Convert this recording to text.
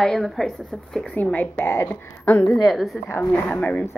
In the process of fixing my bed. Yeah, this is how I'm going to have my room set.